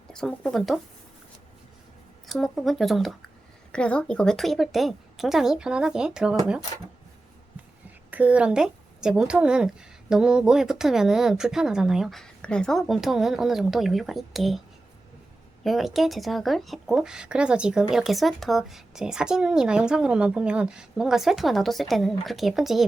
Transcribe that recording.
손목 부분 요 정도. 그래서 이거 외투 입을 때 굉장히 편안하게 들어가고요. 그런데 이제 몸통은 너무 몸에 붙으면은 불편하잖아요. 그래서 몸통은 어느 정도 여유가 있게 제작을 했고, 그래서 지금 이렇게 스웨터 이제 사진이나 영상으로만 보면 뭔가 스웨터만 놔뒀을 때는 그렇게 예쁜지.